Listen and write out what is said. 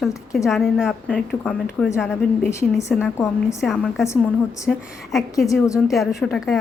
থেকে জানি না, আপনারা একটু কমেন্ট করে জানাবেন বেশি নিছে না কম নিছে। আমার কাছে মনে হচ্ছে 1 কেজি ওজন 1300 টাকায়।